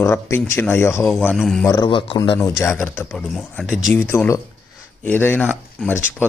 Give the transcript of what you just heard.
రప్పించిన యెహోవాను మర్వకుండా నువ్వు జాగ్రత్త పడుము. అంటే జీవితంలో ఏదైనా మర్చిపో.